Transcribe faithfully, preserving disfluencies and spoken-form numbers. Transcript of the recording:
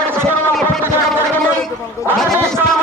సెకండ్లలో పూర్తి చేయడం జరిగింది. మొదటి స్థానం.